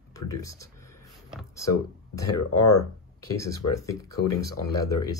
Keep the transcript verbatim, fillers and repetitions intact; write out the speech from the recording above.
produced. So there are cases where thick coatings on leather is